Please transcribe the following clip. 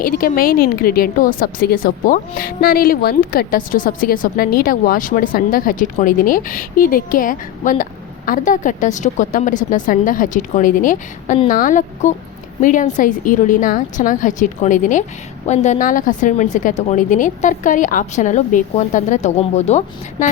ಇದಕ್ಕೆ main ingredient ಸಬ್ಸಿಗೆ ಸೊಪ್ಪು. ನಾನಿಲ್ಲಿ ಒಂದು ಕಟ್ಟಷ್ಟು ಸಬ್ಸಿಗೆ ಸೊಪ್ಪನ್ನ ನೀಟಾಗಿ ವಾಶ್ ಮಾಡಿ ಸಣ್ಣದಾಗಿ ಹಚ್ಚಿಟ್ಕೊಂಡಿದ್ದೀನಿ. ಇದಕ್ಕೆ ಒಂದು ಅರ್ಧ ಕಟ್ಟಷ್ಟು ಕೊತ್ತಂಬರಿ ಸೊಪ್ಪನ್ನ ಸಣ್ಣದಾಗಿ ಹಚ್ಚಿಟ್ಕೊಂಡಿದ್ದೀನಿ. ಒಂದು 4 ಮೀಡಿಯಮ್ ಸೈಜ್ ಈರುಳ್ಳಿನ ಚೆನ್ನಾಗಿ ಹಚ್ಚಿಟ್ಕೊಂಡಿದ್ದೀನಿ. ಒಂದು 4 ಹಸಿರು ಮೆಣಸಿನ್ಕಾಯಿ ತೊಗೊಂಡಿದ್ದೀನಿ. ತರಕಾರಿ ಆಪ್ಷನಲ್ಲು, ಬೇಕು ಅಂತಂದರೆ ತೊಗೊಬೋದು. ನಾನು.